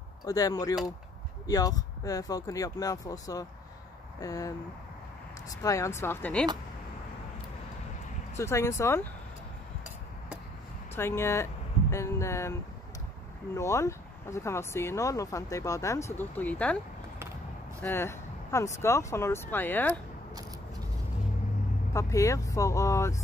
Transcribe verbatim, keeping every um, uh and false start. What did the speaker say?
Og det må du jo gjøre eh, for å kunne jobbe med den, for å så eh, spraye den svart inni. Så du trenger en sånn. Du trenger en eh, nål, altså det kan være synål. Nå fant jeg bare den, så da tok jeg den. Eh, hansker for når du sprayer. Papir for å